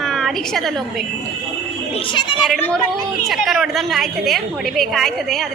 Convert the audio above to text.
ರಿಕ್ಷಾದಲ್ಲಿ ಹೋಗ್ಬೇಕು. ಎರಡು ಮೂರು ಚಕ್ಕರ್ ಹೊಡೆದಂಗೆ ಆಯ್ತದೆ, ಹೊಡಿಬೇಕಾಯ್ತದೆ.